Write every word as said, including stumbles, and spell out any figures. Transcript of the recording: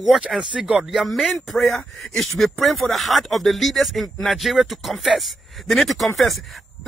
Watch and see God. Your main prayer is to be praying for the heart of the leaders in Nigeria to confess. They need to confess.